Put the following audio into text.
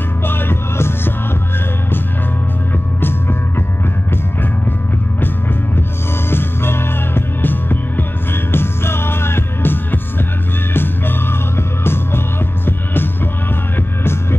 By your side. Never again, you must decide. Standing for the ones who cry.